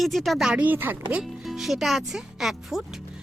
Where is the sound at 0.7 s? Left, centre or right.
Right.